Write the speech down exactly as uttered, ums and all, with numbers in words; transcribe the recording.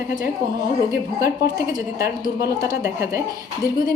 দেখা যায় কোনো রোগে ভোগার পর থেকে যদি তার দুর্বলতাটা দেখা যায় দীর্ঘদিন।